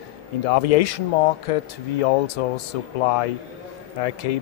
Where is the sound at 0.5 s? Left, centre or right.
Left.